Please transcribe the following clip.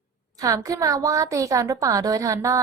ถามขึ้นมาว่าตีกันหรือเปล่าโดยทางด้าน